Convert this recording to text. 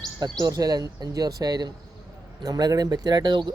10 വർഷമായാലും 5 വർഷമായാലും നമ്മളെക്കാളും ബെറ്ററായിട്ട്.